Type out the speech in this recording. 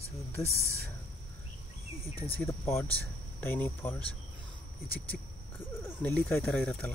So this, you can see the pods, tiny pods. ಈ ಚಿಕ್ಕ ಚಿಕ್ಕ ನೆಲ್ಲಿಕಾಯಿ ಥರ ಇರುತ್ತಲ್ಲ.